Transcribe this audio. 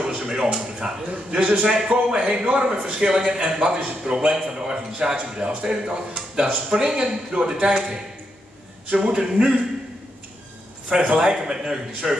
Ze mee om moeten gaan. Dus er komen enorme verschillingen en wat is het probleem van de organisatie van de Elfstedentocht? Dat springen door de tijd heen. Ze moeten nu vergelijken met 1970.